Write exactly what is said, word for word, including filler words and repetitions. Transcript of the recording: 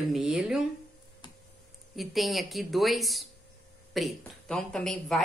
Vermelho. E tem aqui dois preto. Então, também vai.